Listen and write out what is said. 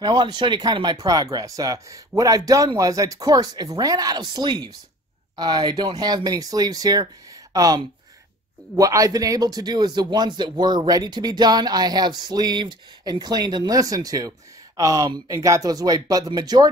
And I want to show you kind of my progress. What I've done was, of course, I've ran out of sleeves. I don't have many sleeves here. What I've been able to do is the ones that were ready to be done, I have sleeved and cleaned and listened to, and got those away. But the majority